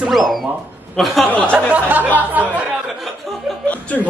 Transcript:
这么老吗？没有，我今年才18岁。俊。